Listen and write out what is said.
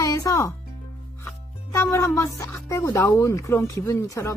에서 땀을 한번 싹 빼고 나온 그런 기분처럼.